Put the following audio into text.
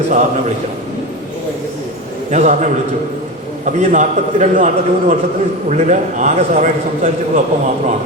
സാറിനെ വിളിക്കണം. ഞാൻ സാറിനെ വിളിച്ചു. അപ്പോൾ ഈ 42 43 വർഷത്തിന് ഉള്ളിൽ ആകെ സാറായിട്ട് സംസാരിച്ചിട്ടുള്ളത് അപ്പം മാത്രമാണ്.